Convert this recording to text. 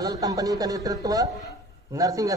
General company का नेतृत्व नरसिंह।